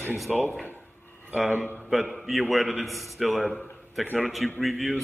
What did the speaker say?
Installed. But be aware that it's still a technology preview.